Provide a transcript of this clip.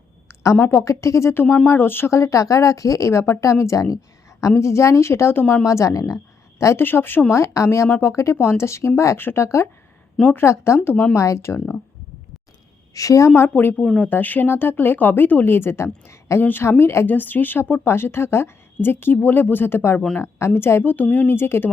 আমার পকেট থেকে যে তোমার মা রোজ সকালে টাকা রাখে এই ব্যাপারটা আমি জানি। আমি যে জানি সেটাও তোমার মা জানে না। তাই তো সবসময় আমি আমার পকেটে 50 কিংবা 100 টাকার নোট রাখতাম তোমার মায়ের জন্য। সে আমার পরিপূর্ণতা, সে না থাকলে কবেই তলিয়ে যেতাম। একজন স্বামীর একজন স্ত্রীর সাপোর্ট পাশে থাকা যে কি বলে বোঝাতে পারবো না। আমি চাইবো তুমিও নিজেকে তোমার।